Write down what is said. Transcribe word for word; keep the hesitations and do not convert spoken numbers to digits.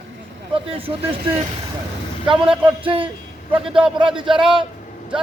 প্রতি সুদৃষ্টি কামনা করছি। প্রকৃত অপরাধী যারা।